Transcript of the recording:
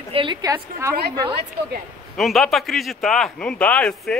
Ele quer arrumar. Let's go get it. Não dá pra acreditar, não dá, eu sei.